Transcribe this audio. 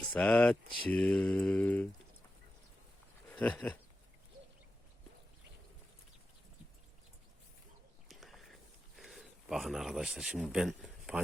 Fırsatçı. Bakın arkadaşlar, şimdi ben